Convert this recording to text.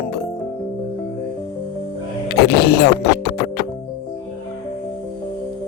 മുമ്പ് എല്ലാം നഷ്ടപ്പെട്ടു.